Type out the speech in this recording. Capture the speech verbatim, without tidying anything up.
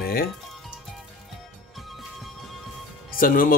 မယ်။ဆနွင်း